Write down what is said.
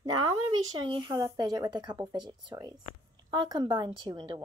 Now I'm going to be showing you how to fidget with a couple fidget toys. I'll combine two into one.